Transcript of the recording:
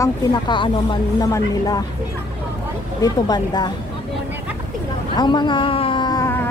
Ang pinaka ano man naman nila dito banda. Ang mga